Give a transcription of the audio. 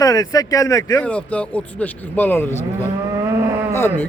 Zarar etsek gelmek diyorum. Her hafta 35-40 mal alırız buradan. Almıyor.